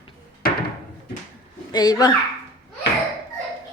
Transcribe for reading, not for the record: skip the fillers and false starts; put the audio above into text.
Eyvah.